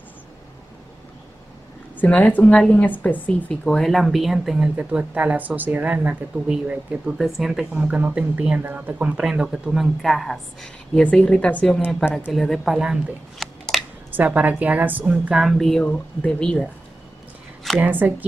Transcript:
Si no eres un alguien específico, es el ambiente en el que tú estás, la sociedad en la que tú vives, que tú te sientes como que no te entiende, no te comprendo, que tú no encajas. Y esa irritación es para que le dé pa'lante. O sea, para que hagas un cambio de vida. Tienes aquí